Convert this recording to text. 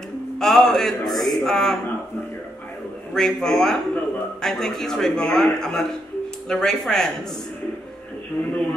Oh, it's Rayvon. I think he's Rayvon. I'm not. Lorray Friends.